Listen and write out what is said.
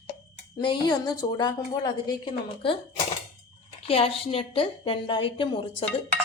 നെയ്യ് ഒന്ന് ചൂടാകുമ്പോൾ അതിലേക്ക് നമുക്ക് കാഷ്നട്ട് രണ്ടായിട്ട് മുറിച്ചത്.